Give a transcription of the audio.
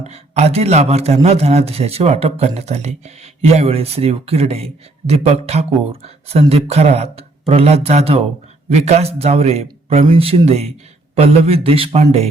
आदी लाभार्थ्यांना धनादेशाचे वाटप करण्यात आले. यावेळी श्री उकिरडे, दीपक ठाकूर, संदीप खरात, प्रल्हाद जाधव, विकास जावरे, प्रवीण शिंदे, पल्लवी देशपांडे.